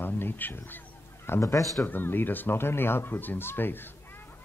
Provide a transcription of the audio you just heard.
Our natures, and the best of them lead us not only outwards in space,